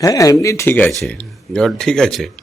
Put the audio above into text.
হ্যাঁ, এমনি ঠিক আছে, জ্বর ঠিক আছে।